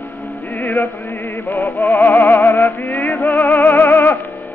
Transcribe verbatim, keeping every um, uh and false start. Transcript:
Il primo palpito.